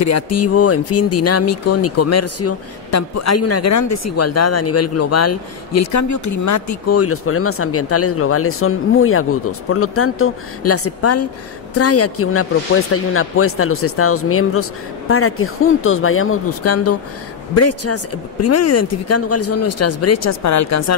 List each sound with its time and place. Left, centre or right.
0.0 s speech: left